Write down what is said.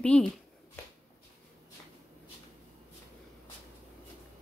Be.